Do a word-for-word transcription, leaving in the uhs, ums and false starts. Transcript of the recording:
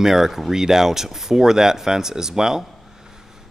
Numeric readout for that fence as well.